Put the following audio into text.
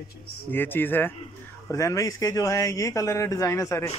ये चीज़ है। और जैन भाई इसके जो है ये कलर है, डिज़ाइन है सारे।